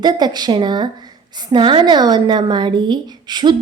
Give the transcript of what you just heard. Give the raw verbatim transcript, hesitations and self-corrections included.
ತಕ್ಷಣ ಸ್ನಾನವನ್ನು ಮಾಡಿ ಶುದ್ಧ.